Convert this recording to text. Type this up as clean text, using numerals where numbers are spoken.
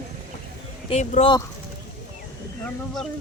ഏയ് ബ്രോ.